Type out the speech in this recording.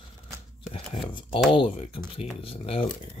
To have all of it complete is another.